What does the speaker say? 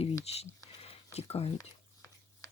Вічні. Тікають.